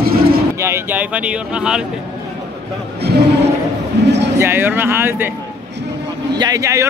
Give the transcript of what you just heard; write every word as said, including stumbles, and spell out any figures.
Njaay Njaay fan yii yor na xaalis de. Njaay yor na xaalis de. Njaay Njaay yor.